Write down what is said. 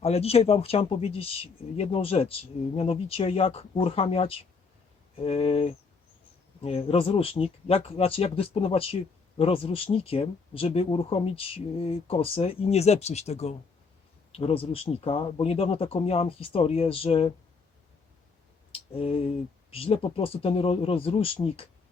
Ale dzisiaj Wam chciałem powiedzieć jedną rzecz, mianowicie jak uruchamiać rozrusznik, jak dysponować rozrusznikiem, żeby uruchomić kosę i nie zepsuć tego rozrusznika, bo niedawno taką miałem historię, że źle po prostu ten rozrusznik.